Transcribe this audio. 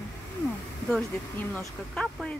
Ну, дождик немножко капает.